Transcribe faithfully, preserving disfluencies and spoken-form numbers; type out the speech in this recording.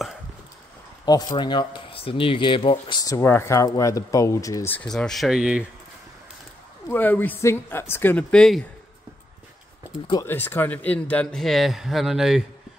Offering up the new gearbox to work out where the bulge is, because I'll show you where we think that's gonna be. We've got this kind of indent here, and I know